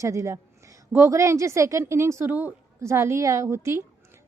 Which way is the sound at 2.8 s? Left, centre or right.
Right.